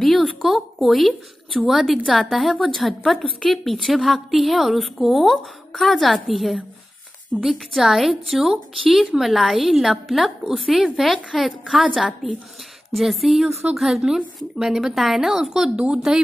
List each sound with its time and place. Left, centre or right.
0.0 s a woman's voice: centre
11.6 s a woman's voice: centre
15.7 s speech: right